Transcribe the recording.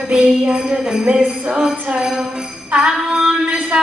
Be under the mistletoe. I don't wanna miss.